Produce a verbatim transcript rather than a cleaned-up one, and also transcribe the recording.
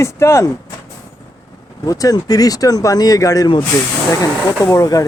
Ton, বুঝছেন, তিরিশ ton পানি এই গাড়ির মধ্যে। দেখেন কত বড় গাড়ি।